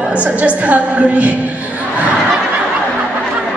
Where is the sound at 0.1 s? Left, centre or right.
Right.